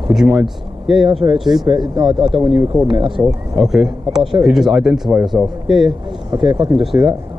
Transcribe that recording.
Would you mind? Yeah, I'll show it to you, but I don't want you recording it, that's all. Okay. I'll show it. Can you just identify yourself? Yeah. Okay, if I can just do that.